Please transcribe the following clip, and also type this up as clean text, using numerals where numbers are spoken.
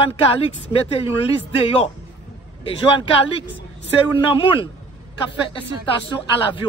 Johanne Calixte mete yon lis deyò. E Johanne Calixte se youn nan moun k ap fè ensitasyon a la vyolans.